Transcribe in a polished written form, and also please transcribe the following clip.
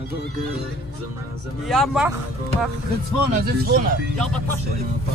Ja, mach, mach. Sitz vorne, sitz vorne. Ja, aber Tasche.